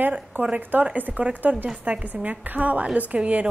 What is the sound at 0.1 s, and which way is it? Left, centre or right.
A woman's voice, right.